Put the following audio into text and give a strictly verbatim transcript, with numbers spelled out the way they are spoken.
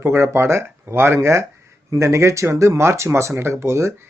புகழப்பாட வாருங்க. இந்த நிகழ்ச்சி வந்து மார்ச் மாதம் நடக்க போகுது.